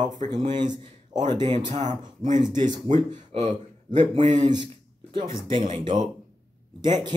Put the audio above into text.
Freaking wins all the damn time. Wins this, win, lip wins. Get off his dingling, dog. That can't.